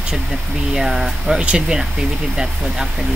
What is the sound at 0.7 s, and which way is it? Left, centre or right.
Speech, centre.